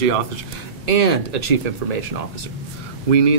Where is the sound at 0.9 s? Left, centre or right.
Right.